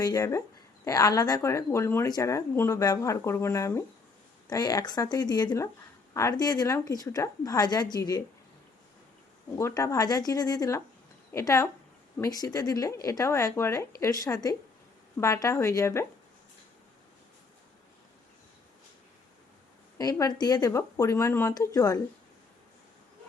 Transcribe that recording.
যাবে, তাই আলাদা করে গোলমরিচ আর গুঁড়ো ব্যবহার করব না আমি, তাই একসাথেই দিয়ে দিলাম। আর দিয়ে দিলাম কিছুটা ভাজা জিরে, গোটা ভাজা জিরে দিয়ে দিলাম। এটাও মিক্সিতে দিলে এটাও একবারে এর সাথেই বাটা হয়ে যাবে। এইবার দিয়ে দেব পরিমাণ মতো জল।